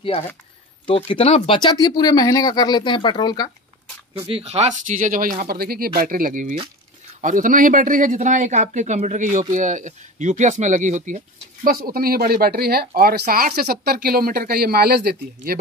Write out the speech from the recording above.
किया है तो कितना बचत ये पूरे महीने का कर लेते हैं पेट्रोल का, क्योंकि खास चीज़ें जो है यहाँ पर देखिए कि बैटरी लगी हुई है और उतना ही बैटरी है जितना एक आपके कंप्यूटर के यूपीएस में लगी होती है, बस उतनी ही बड़ी बैटरी है और 60 से 70 किलोमीटर का ये माइलेज देती है। ये।